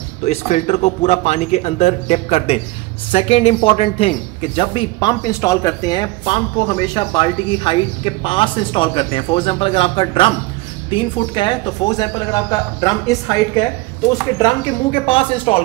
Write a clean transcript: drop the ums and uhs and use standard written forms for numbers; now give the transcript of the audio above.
तो इस फिल्टर को पूरा पानी के अंदर डिप कर दें। Second important thing कि जब भी पंप इंस्टॉल करते हैं, पंप को हमेशा बाल्टी की हाइट के पास इंस्टॉल करते हैं। फॉर एग्जांपल अगर आपका ड्रम 3 फुट का है तो फॉर एग्जांपल अगर आपका ड्रम इस हाइट का है तो उसके ड्रम के मुंह के पास इंस्टॉल।